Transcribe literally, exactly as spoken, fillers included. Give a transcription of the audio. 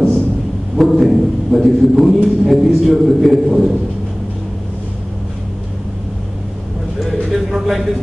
Good thing. But if you do need, at least you are prepared for it. But uh, it is not like this.